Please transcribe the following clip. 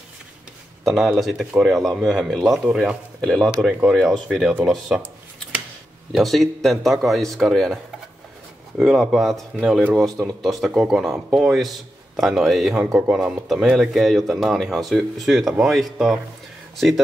Mutta näillä sitten korjaillaan myöhemmin laturia, eli laturin korjausvideo tulossa. Ja sitten takaiskarien yläpäät, ne oli ruostunut tosta kokonaan pois. Tai no ei ihan kokonaan, mutta melkein, joten nämä on ihan syytä vaihtaa. Sitten